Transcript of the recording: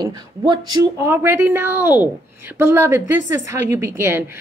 what you already know. Beloved, this is how you begin.